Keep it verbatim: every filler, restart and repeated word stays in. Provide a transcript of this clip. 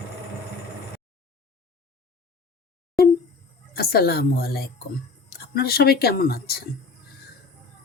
আসসালামু আলাইকুম। আপনারা সবাই কেমন আছেন?